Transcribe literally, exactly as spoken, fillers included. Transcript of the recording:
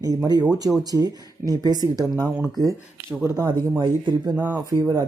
நீ இது மாதிரி யோசிச்சு யோசிச்சு நீ பேசிக்கிட்டு இருந்தனா உனக்கு சுகர் தான் அதிகமாகி திருப்பி தான் ஃபீவர்.